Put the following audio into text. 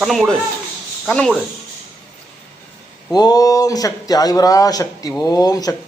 கண்ணை மூடு, கண்ணை மூடு. ஓம் சக்தி ஆதிபரா சக்தி, ஓம் சக்தி.